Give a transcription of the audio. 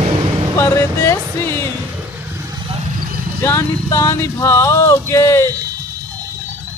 परदेसी जानी तानी भाओगे।